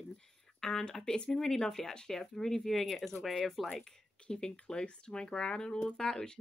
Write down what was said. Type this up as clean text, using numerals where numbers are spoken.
And it's been really lovely, actually. I've been really viewing it as a way of like keeping close to my gran and all of that, which